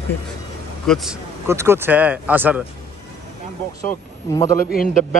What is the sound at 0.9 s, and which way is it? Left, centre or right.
Speech, centre.